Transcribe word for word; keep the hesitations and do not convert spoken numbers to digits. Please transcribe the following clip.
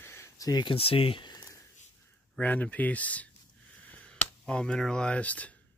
So you can see random piece, all mineralized.